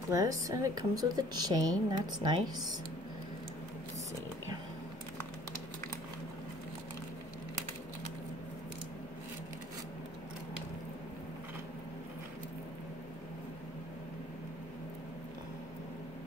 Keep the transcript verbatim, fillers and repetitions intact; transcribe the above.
Necklace, and it comes with a chain. That's nice. Let's see.